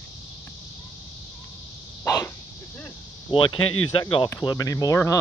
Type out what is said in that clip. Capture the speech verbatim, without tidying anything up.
Well, I can't use that golf club anymore, huh?